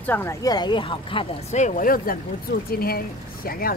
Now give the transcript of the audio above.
壮了，越来越好看了，所以我又忍不住今天想要。